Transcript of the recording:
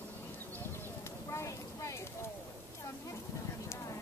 Right. Sometimes.